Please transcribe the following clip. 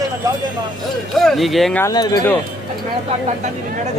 నీకేం కావాలి అది పెట్టు.